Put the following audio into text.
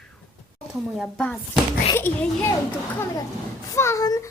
To moja baza. Hej, hej, hej, to Konrad Fan.